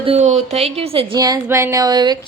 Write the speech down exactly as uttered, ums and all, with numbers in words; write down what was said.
બધું થઈ ગયું છે. જીયાંશભાઈને હવે.